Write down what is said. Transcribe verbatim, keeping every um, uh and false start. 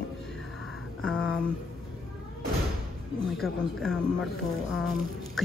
А, как он, Marble.